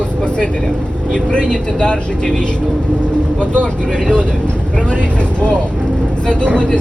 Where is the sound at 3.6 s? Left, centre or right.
Left.